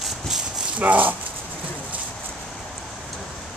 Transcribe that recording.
Ah.